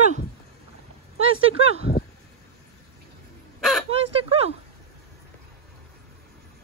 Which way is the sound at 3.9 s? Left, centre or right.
Right.